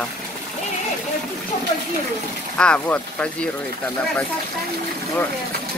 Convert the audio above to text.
Эй, я тут что позирую? А, вот, позирует она. Красота. Вот.